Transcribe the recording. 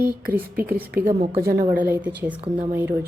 Crispy క్రిస్పీగా మొక్కజొన్న వడలు అయితే చేసుకుందామా ఈరోజు.